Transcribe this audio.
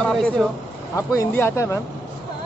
कैसे हो? आपको हिंदी आता है मैम?